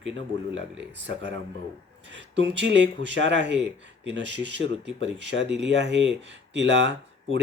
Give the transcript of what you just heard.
बोलू लागले, सखाराम भाऊ, तुमची लेक हुशार आहे. तिनं शिष्यवृत्ती परीक्षा दिली आहे. तिला पुढे.